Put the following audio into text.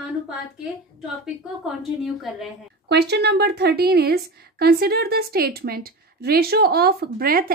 अनुपात के टॉपिक को कंटिन्यू कर रहे हैं। Question number 13 is consider the statement ratio of breadth.